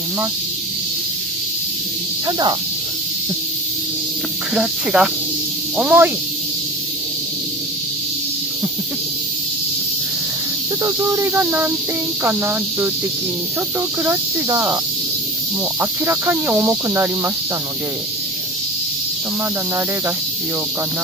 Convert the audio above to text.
ます。ただ、クラッチが重い。ちょっとそれが難点かな、的に。ちょっとクラッチがもう明らかに重くなりましたので、ちょっとまだ慣れが必要かな。